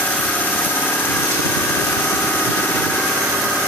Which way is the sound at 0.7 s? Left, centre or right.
Left.